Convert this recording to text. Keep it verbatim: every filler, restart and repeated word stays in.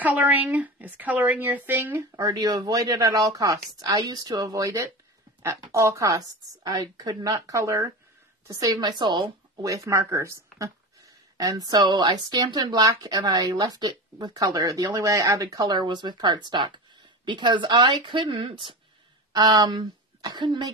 Coloring, is coloring your thing, or do you avoid it at all costs? I used to avoid it at all costs. I could not color to save my soul with markers. And so I stamped in black and I left it with color. The only way I added color was with cardstock because I couldn't, um, I couldn't make